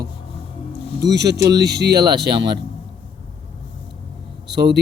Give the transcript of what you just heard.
240 Real আসে আমার Saudi.